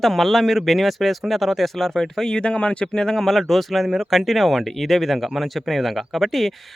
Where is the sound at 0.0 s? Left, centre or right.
Centre.